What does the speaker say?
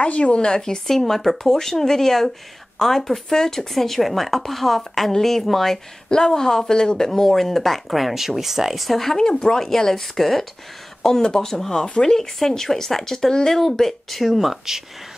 As you will know if you've seen my proportion video, I prefer to accentuate my upper half and leave my lower half a little bit more in the background, shall we say. So having a bright yellow skirt on the bottom half really accentuates that just a little bit too much.